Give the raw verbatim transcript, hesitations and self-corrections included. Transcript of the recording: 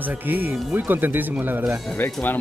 Aquí, muy contentísimos, la verdad. Perfecto, mano.